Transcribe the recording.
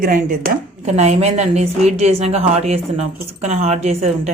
Grind చేద్దాం. ఇంకా నయమైందండి, sweet చేసినాక హాట్ చేస్తున్నాం. పుసుక్కున హాట్ చేసేది ఉంటే.